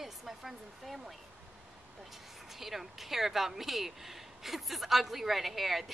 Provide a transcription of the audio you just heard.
Miss my friends and family. But they don't care about me. It's this ugly red hair.